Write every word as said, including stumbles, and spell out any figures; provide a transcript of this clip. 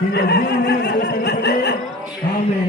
எங்கள் ஜீவனுள்ள நல்ல தகப்பனே, ஆமென்.